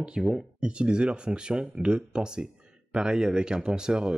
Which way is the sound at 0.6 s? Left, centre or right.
Right.